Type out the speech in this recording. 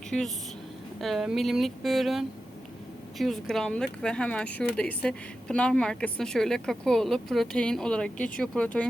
200 milimlik bir ürün. 200 gramlık ve hemen şurada ise Pınar markasının şöyle kakaolu protein olarak geçiyor. Protein.